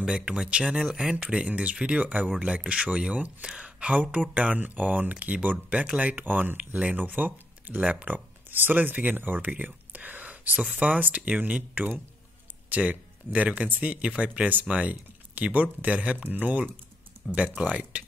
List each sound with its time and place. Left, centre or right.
0.0 s speech: centre